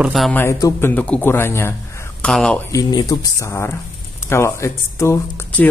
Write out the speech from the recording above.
Pertama itu bentuk ukurannya. Kalau ini itu besar, kalau X itu kecil.